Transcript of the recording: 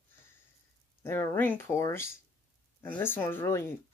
They were ring pours, and this one was really